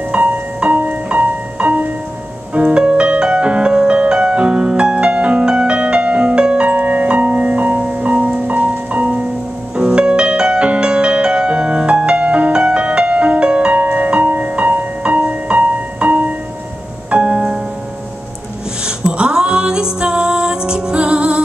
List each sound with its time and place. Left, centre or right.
0.1 s music: right
18.9 s music: centre